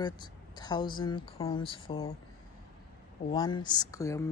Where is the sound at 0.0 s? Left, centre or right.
Centre.